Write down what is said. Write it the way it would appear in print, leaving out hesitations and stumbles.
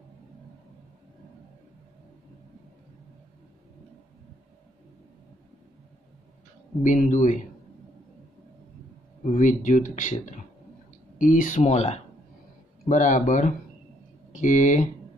બિંદુએ વિદ્યુત ક્ષેત્ર ઈ સ્મોલ આર બરાબર કે.